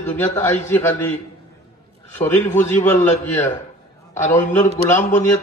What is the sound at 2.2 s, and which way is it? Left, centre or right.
Speech, centre.